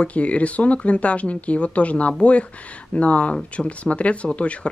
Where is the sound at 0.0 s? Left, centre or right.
Left.